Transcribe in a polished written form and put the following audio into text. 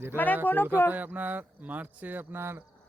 মানে কোনো কলকাতায় আপনার মার্চে আপনার।